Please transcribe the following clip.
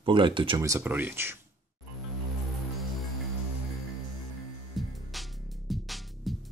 Pogledajte o čemu je zapravo riječ.